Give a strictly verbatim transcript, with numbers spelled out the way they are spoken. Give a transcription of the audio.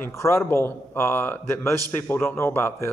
Incredible uh, that most people don't know about this.